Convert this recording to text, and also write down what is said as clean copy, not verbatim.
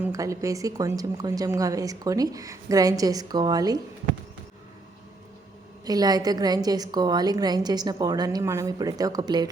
కలిపేసి కొంచెం కొంచెంగా వేసుకొని గ్రైండ్ చేసుకోవాలి. ఇలా అయితే గ్రైండ్ చేసుకోవాలి. గ్రైండ్ చేసిన పౌడర్ని మనం ఇప్పుడైతే ఒక ప్లేట్.